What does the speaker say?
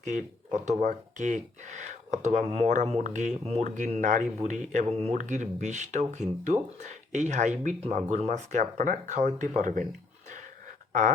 Biscuit অথবা cake অথবা মরা মুরগি, মুরগির নাড়ি বুড়ি এবং মুরগির বিষটাও কিন্তু এই হাইব্রিড মাগুর মাছকে আপনারা খাওয়াইতে পারবেন। আর